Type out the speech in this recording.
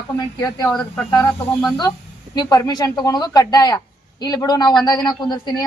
Document ಕೇಳ್ತೇವೆ, ಅದ್ರ ಪ್ರಕಾರ ತಗೊಂಡ್ಬಂದು ನೀವು ಪರ್ಮಿಷನ್ ತಗೊಳೋದು ಕಡ್ಡಾಯ. ಇಲ್ಲಿ ಬಿಡು, ನಾವು ಒಂದೇ ದಿನ ಕುಂದಿರ್ತೀನಿ.